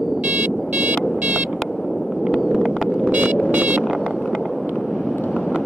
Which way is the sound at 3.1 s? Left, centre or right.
Right.